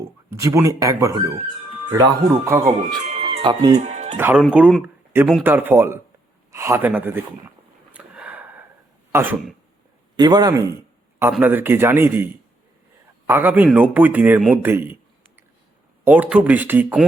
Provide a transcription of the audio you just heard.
জীবনে একবার হলেও রাহু রক্ষা কবচ আপনি ধারণ করুন এবং তার ফল হাতে নাতে দেখুন। আসুন এবার আমি আপনাদেরকে জানিয়ে দিই আগামী 90 দিনের মধ্যেই অর্থবৃষ্টি কোন।